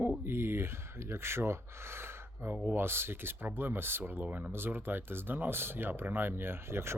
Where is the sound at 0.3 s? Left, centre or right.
Right.